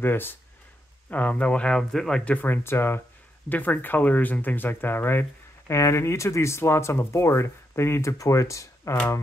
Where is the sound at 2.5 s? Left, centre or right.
Left.